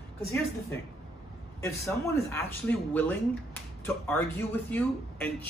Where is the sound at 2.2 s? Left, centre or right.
Centre.